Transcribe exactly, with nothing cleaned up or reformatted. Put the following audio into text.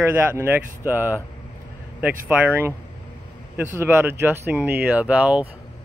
Care of that in the next uh, next firing. This is about adjusting the uh, valve.